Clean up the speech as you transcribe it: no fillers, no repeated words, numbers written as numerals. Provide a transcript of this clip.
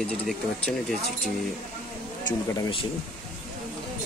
যেটি দেখতে পাচ্ছেন এটি হচ্ছে একটি চুল কাটা মেশিন।